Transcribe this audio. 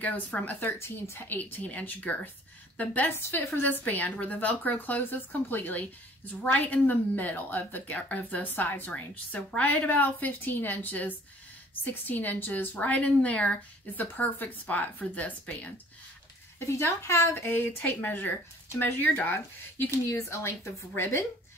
Goes from a 13 to 18 inch girth. The best fit for this band, where the Velcro closes completely, is right in the middle of the size range. So right about 15 inches, 16 inches, right in there is the perfect spot for this band. If you don't have a tape measure to measure your dog, you can use a length of ribbon.